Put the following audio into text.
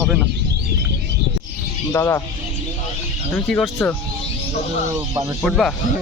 হবে না। দাদা, তুমি কি করছো? উঠবা?